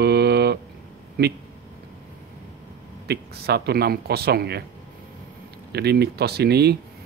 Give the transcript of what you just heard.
MiG TIK 160 ya. Jadi MiGTOS ini